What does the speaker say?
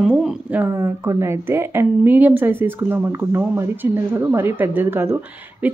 కొన్ని అయితే. And medium size తీసుకుందాం అనుకుంటున్నాము, మరీ చిన్నది కాదు మరీ పెద్దది కాదు. విత్.